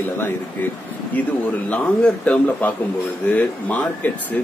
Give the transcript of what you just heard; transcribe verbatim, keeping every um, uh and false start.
தான் இருக்கு. இது ஒரு லாங்கர் டேர்ம்ல பார்க்கும் பொழுது மார்க்கெட்ஸ்.